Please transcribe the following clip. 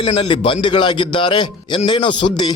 ಜೈಲಿನಲ್ಲಿ ಬಂದಿಗಳಾಗಿದ್ದಾರೆ ಎಂದೇನೋ ಸುದ್ದಿ.